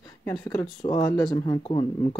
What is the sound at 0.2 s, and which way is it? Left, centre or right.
Speech, centre.